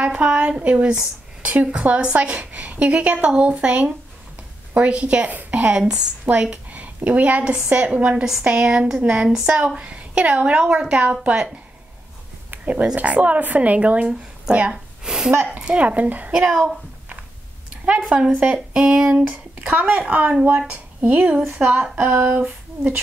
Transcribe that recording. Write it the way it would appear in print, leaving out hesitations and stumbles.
Tripod, it was too close. Like, you could get the whole thing or you could get heads. Like, we had to sit, we wanted to stand, and then, so, you know, it all worked out, but it was just a lot of finagling. But yeah, but it happened. You know, I had fun with it, and comment on what you thought of the